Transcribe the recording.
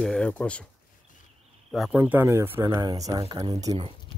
Deɛ ɛrekɔ so. Yɛakonta no yɛfrɛ no a yɛn nsa nka no nti no.